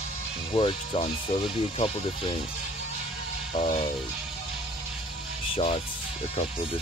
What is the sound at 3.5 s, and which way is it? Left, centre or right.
Speech, left.